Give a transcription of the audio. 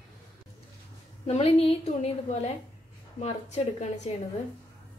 നമ്മളിനി ഈ തുണി ഇതുപോലെ മറിച്ചെടുക്കുകയാണ് ചെയ്യണത്.